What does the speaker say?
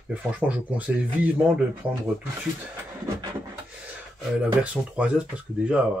Mais franchement, je conseille vivement de prendre tout de suite la version 3S parce que déjà,